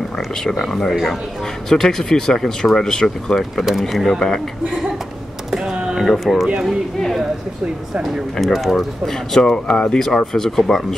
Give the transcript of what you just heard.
Register that one. There you go. So it takes a few seconds to register the click, but then you can go back and go forward. Yeah, we especially this time of year, we and go forward. So these are physical buttons.